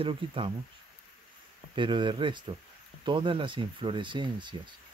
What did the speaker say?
Lo quitamos, pero de resto, todas las inflorescencias.